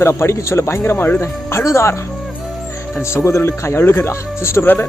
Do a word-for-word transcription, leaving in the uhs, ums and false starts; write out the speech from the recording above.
நான் படிக்க சொல்ல பயங்கரமா அழுதேன். அழுதாரா? தன் சகோதரர்களுக்காய் அழுகிறா. Sister, brother.